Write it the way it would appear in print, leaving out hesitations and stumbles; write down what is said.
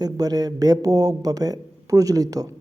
একবারে ব্যাপকভাবে প্রচলিত।